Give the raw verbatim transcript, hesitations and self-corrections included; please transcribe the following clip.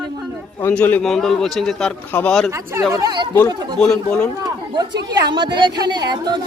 অঞ্জলি মণ্ডল বলছেন যে তার খাবার আবার বলুন বলুন বলুন। বলছি কি, আমাদের এখানে এত।